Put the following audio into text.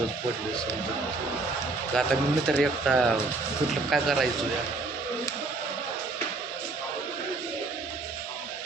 पडलं समजा का आता मी मित्र एकटा कुठलं काय करायचो या.